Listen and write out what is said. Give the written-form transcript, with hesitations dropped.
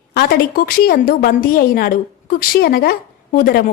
అతడి కుక్షి అందు బందీ అయినాడు. కుక్షి అనగా ఉదరము.